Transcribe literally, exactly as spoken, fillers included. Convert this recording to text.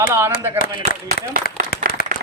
చాలా ఆనందకరమైనటువంటి విషయం.